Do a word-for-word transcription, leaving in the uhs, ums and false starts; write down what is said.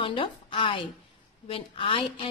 Of I. When I.